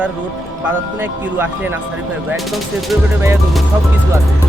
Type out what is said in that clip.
Road বাজার থেকে 1 kilo আসলে নার্সারি পাইবো, একদম সেফ রোডে ভাইয়া সব কিছু আছে।